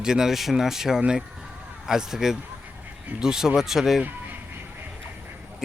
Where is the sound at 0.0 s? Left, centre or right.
Centre.